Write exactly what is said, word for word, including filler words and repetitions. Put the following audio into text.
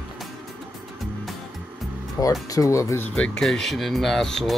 Part two of his vacation in Nassau.